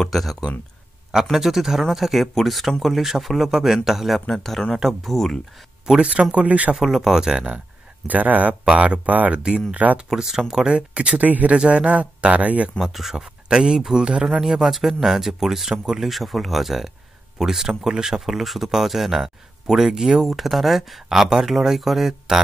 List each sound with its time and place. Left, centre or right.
0.0 s speech: centre
4.3 s speech: centre
4.7 s speech: centre
5.1 s speech: centre
6.3 s speech: right
6.8 s speech: centre
8.1 s speech: right
8.7 s speech: right
9.3 s speech: right
11.2 s speech: right
11.5 s speech: right
12.8 s speech: centre
13.5 s speech: centre
16.0 s speech: centre